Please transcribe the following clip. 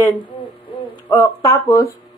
O, tapos,